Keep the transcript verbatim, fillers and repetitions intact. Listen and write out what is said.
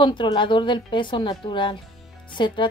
Controlador del peso natural. Se trata